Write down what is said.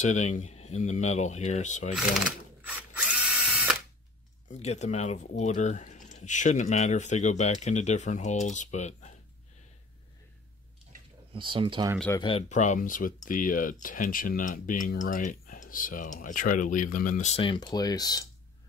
Sitting in the metal here so I don't get them out of order. It shouldn't matter if they go back into different holes, but sometimes I've had problems with the tension not being right, so I try to leave them in the same place.